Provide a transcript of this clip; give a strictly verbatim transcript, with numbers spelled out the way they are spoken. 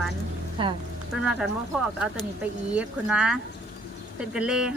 ค่ะ เพิ่นว่ากันบ่พอก็เอาตัวนี้ไปอีกคุณนะ เพิ่นก็เล่